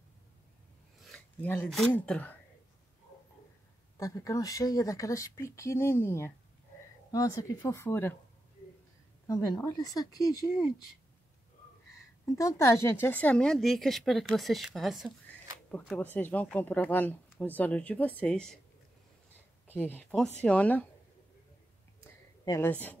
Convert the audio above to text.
E ali dentro tá ficando cheia daquelas pequenininhas. Nossa, que fofura. Tão vendo? Olha isso aqui, gente. Então tá, gente, essa é a minha dica. Espero que vocês façam, porque vocês vão comprovar com os olhos de vocês que funciona. Elas